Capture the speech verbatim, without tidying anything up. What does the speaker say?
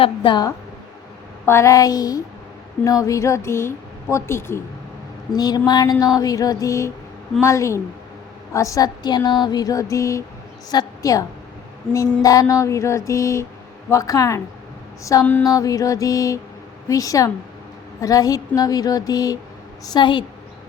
શબ્દ પરાઈનો વિરોધી પોતીકી, નિર્માણનો વિરોધી મલિન, અસત્યનો વિરોધી સત્ય, નિંદાનો વિરોધી વખાણ, સમનો વિરોધી વિષમ, રહિતનો વિરોધી સહિત.